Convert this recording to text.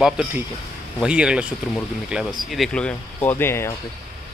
आप तो ठीक है, वही अगला शुतुरमुर्ग निकला है बस। ये देख लो, ये पौधे हैं यहाँ पे।